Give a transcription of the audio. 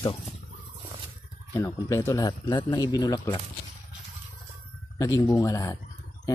Ito. Yan o, kompleto lahat. Lahat ng ibinulaklak, naging bunga lahat.